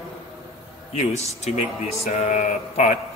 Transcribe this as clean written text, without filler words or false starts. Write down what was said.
used to make this part.